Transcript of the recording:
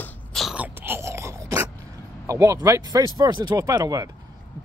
I walked right face first into a spider web.